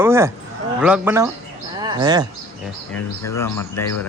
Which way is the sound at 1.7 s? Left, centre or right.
Centre.